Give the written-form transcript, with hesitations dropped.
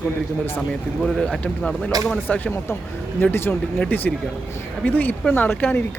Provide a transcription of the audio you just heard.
കൊണ്ടിരിക്കുന്ന ഒരു സമയത്ത് ഇതുപോലൊരു അറ്റംപ്റ്റ് നടന്ന് ലോക മനസ്സാക്ഷി മൊത്തം ഞെട്ടിച്ചിരിക്കുകയാണ്. അപ്പോൾ ഇത് ഇപ്പോൾ നടക്കാനിരിക്കുന്ന.